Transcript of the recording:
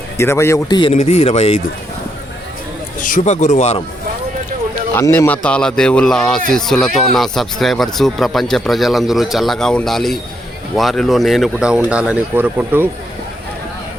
21/8/25 శుభ గురువారం. అన్ని మతాల దేవుళ్ళ ఆశీస్సులతో నా సబ్స్క్రైబర్సు, ప్రపంచ ప్రజలందరూ చల్లగా ఉండాలి, వారిలో నేను కూడా ఉండాలని కోరుకుంటూ.